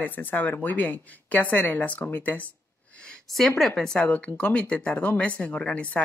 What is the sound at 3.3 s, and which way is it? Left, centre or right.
Speech, centre.